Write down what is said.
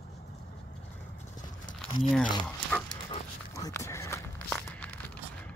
Meow. What?